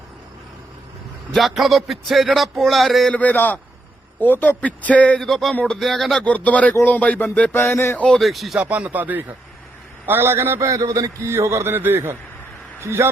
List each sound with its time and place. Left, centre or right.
1.4 s music: centre
3.1 s a man's voice: left
5.2 s music: centre
6.2 s a man's voice: left
7.5 s a sound: left
7.9 s speech: centre
8.2 s music: centre
8.5 s speech: right
10.1 s a man's voice: right
10.6 s a man's voice: right